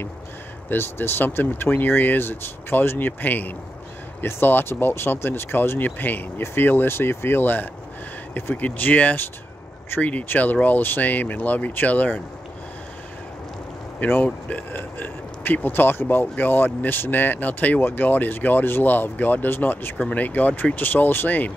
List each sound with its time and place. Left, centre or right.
0.7 s speech: left
14.0 s speech: left